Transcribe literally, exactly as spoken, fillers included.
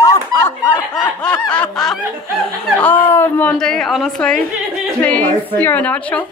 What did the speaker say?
Oh, Monday, honestly, please, you're a natural.